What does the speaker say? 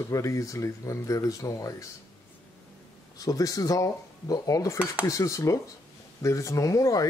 Very easily when there is no ice. So this is how all the fish pieces look. There is no more ice.